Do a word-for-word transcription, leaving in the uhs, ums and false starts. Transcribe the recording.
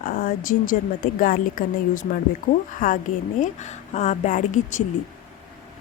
Ginger ಮತ್ತು ಗಾರ್ಲಿಕನ್ನು use ಮಾಡಬೇಕು. ಹಾಗೆಯೇ ಬ್ಯಾಡಗಿ ಚಿಲ್ಲಿ.